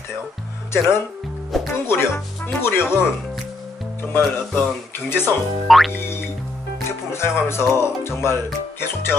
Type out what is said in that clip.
같아요. 첫째는 응고력. 응고력은 정말 어떤 경제성, 이 제품을 사용하면서 정말 계속 제가